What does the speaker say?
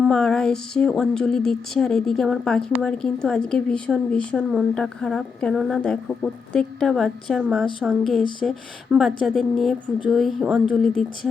মারা এসে অঞ্জলি দিচ্ছে। আর এদিকে আমার পাখিমার কিন্তু আজকে ভীষণ ভীষণ মনটা খারাপ, কেননা দেখো প্রত্যেকটা বাচ্চার মা সঙ্গে এসে বাচ্চাদের নিয়ে পুজোয় অঞ্জলি দিচ্ছে।